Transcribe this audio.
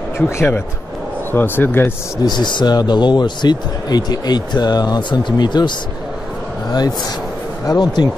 to have it. So I said, guys, this is the lower seat, 88 centimeters. I don't think